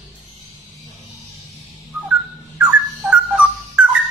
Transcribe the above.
(no speech)